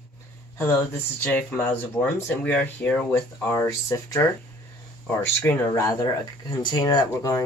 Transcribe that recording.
Hello, this is Jay from Isles of Worms, and we are here with our sifter, or screener rather, a container that we're going